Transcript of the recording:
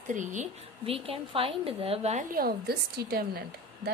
3, we can find the value of this determinant.